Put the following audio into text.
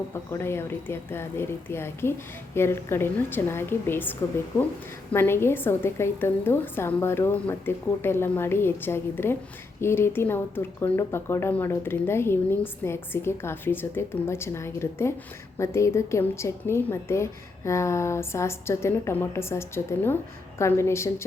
ಪಕೋಡ ಯಾವ ರೀತಿ ಹಾಕ್ತಾರೆ ಅದೇ ರೀತಿ ಹಾಕಿ ಎರಡು ಕಡೆಯೂ ಚೆನ್ನಾಗಿ ಬೇಯಿಸ್ಕೋಬೇಕು. ಮನೆಗೆ ಸೌತೆಕಾಯಿ ತಂದು ಸಾಂಬಾರು ಮತ್ತು ಕೂಟೆಲ್ಲ ಮಾಡಿ ಹೆಚ್ಚಾಗಿದ್ದರೆ ಈ ರೀತಿ ನಾವು ತುರ್ಕೊಂಡು ಪಕೋಡ ಮಾಡೋದ್ರಿಂದ ಈವ್ನಿಂಗ್ ಸ್ನ್ಯಾಕ್ಸಿಗೆ ಕಾಫಿ ಜೊತೆ ತುಂಬ ಚೆನ್ನಾಗಿರುತ್ತೆ. ಮತ್ತು ಇದು ಕೆಂಪು ಚಟ್ನಿ ಮತ್ತು ಸಾಸ್ ಜೊತೆಯೂ, ಟೊಮೊಟೊ ಸಾಸ್ ಜೊತೆಯೂ ಕಾಂಬಿನೇಷನ್.